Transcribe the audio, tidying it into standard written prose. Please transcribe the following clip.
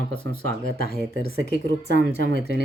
पासून स्वागत आहे. तर सखी ग्रुपचा आमच्या मैत्रिणी.